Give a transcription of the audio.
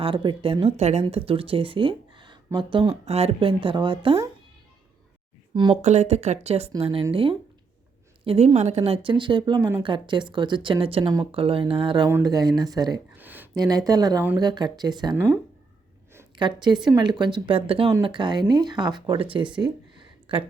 ఆరబెట్టాను. తడంతా తుడిచేసి మొత్తం ఆరిపోయిన తర్వాత ముక్కలైతే కట్ చేస్తున్నానండి. ఇది మనకు నచ్చిన షేప్లో మనం కట్ చేసుకోవచ్చు, చిన్న చిన్న ముక్కలు అయినా రౌండ్గా అయినా సరే. నేనైతే అలా రౌండ్గా కట్ చేశాను. కట్ చేసి మళ్ళీ కొంచెం పెద్దగా ఉన్న కాయని హాఫ్ కూడా చేసి కట్.